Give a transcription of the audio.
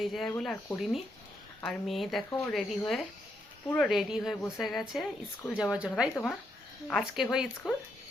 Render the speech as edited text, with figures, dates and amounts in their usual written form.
যায় বলে আর করিনি। আর মেয়ে দেখো রেডি হয়ে, পুরো রেডি হয়ে বসে গেছে স্কুল যাওয়ার জন্য, তাই তো মা? আজকে হয় স্কুল?